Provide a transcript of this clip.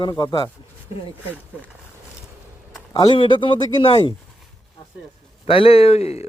কোনো কথা। আলিম, এটা তোমাদের কি নাই? আছে আছে। তাইলে ওই।